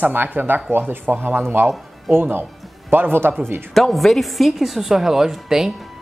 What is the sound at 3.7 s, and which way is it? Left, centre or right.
A woman's voice, centre.